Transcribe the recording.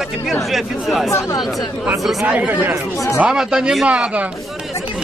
Теперь уже официально. Нам это не надо.